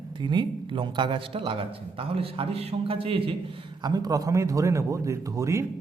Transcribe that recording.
তিনি লঙ্কা গাছটা লাগাচ্ছেন। তাহলে সারির সংখ্যা চেয়েছে, আমি প্রথমেই ধরে নেব যে ধরি।